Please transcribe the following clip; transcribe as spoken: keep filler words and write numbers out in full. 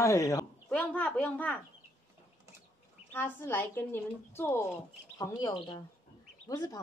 哎呀！不用怕，不用怕，他是来跟你们做朋友的，不是朋。